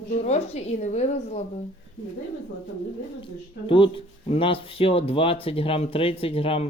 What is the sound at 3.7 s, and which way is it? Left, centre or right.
Speech, left.